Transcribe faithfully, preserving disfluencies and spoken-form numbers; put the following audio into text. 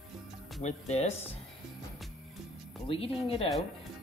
With this, bleeding it out.